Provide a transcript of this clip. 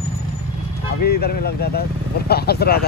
अभी इधर में लग जाता, पूरा हंस रहा था।